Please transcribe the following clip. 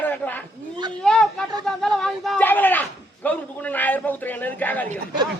கட்டுவா? நீ ஏன் கட்டுறதா இருந்தாலும் வாங்கி தான். தேவையில்லடா. கவர்மெண்ட் கூட நான் 1000 ரூபாய் கொடுத்துருக்கேன், என்ன எதுக்கு கேட்காதீங்க.